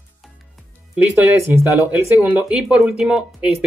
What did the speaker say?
Listo, ya desinstalo el segundo. Y por último, este.